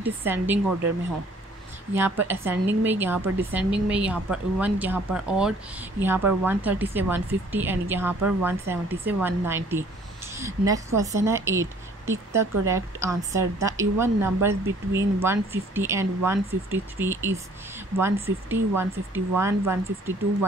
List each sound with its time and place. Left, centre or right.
0.0 s a woman's voice: centre
2.0 s a woman's voice: centre
18.0 s a woman's voice: centre
18.5 s a woman's voice: centre